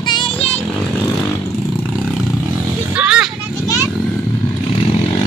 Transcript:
Ah!